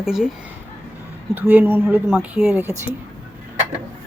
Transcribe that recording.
KG ধুয়ে নুন হলুদ মাখিয়ে রেখেছি।